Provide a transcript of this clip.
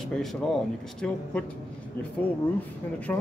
Space at all, and you can still put your full roof in the trunk.